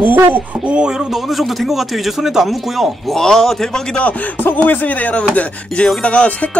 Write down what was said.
오, 여러분들 어느 정도 된 것 같아요. 이제 손에도 안 묻고요. 와, 대박이다. 성공했습니다, 여러분들. 이제 여기다가 색깔.